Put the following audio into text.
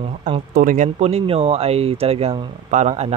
Ang turingan po ninyo ay talagang parang anak.